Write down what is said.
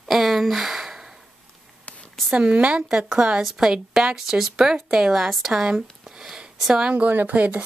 And Samantha Claus played Baxter's birthday last time, so I'm going to play the